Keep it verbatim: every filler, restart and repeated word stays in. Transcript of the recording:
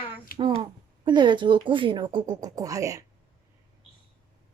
어. 근데 왜 저 구피는 꾹꾹꾹꾹하게?